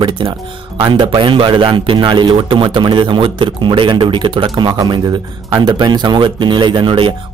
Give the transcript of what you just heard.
பயன்படுத்தினாள். அந்த பயன்பாடுதான் பின்னாளில் ஒட்டுமொத்த மனித சமூகத்திற்கும் உடை கண்டுபிடிக்க தொடக்கமாக அமைந்தது. அந்த பெண் சமூகத்தின் நிலை தன்னுடைய